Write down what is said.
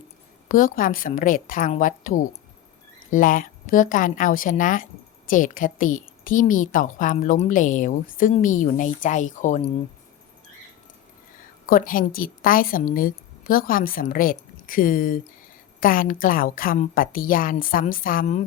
เพื่อความสำเร็จทางวัตถุ และเพื่อการเอาชนะเจตคติที่มีต่อความล้มเหลวซึ่งมีอยู่ในใจคน กฎแห่งจิตใต้สำนึกเพื่อความสำเร็จคือ การกล่าวคำปฏิญาณซ้ำๆ